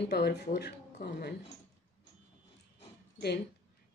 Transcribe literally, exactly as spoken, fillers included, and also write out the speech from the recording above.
Power four common. Then.